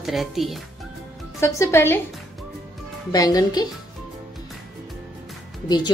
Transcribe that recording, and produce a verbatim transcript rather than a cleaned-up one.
रहती है। सबसे पहले बैंगन के बीजों।